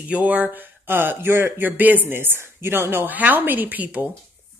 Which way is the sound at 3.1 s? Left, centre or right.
Right.